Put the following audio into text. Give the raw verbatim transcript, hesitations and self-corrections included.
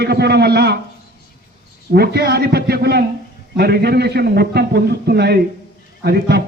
లేకపోవడం వల్ల ఒకే ఆధిపత్య కులం మరి రిజర్వేషన్ మొత్తం పొందుతున్నాయి. అది తప్పు.